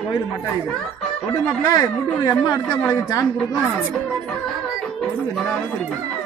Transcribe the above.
கோயில் மட்டும் இது ஒட்டு மாப்பிள்ள முட்டி ஒரு எம்மா அடுத்த முளைக்கு சாமி கொடுக்கும். ஒரு எல்லா அளவுக்கு இருக்கு.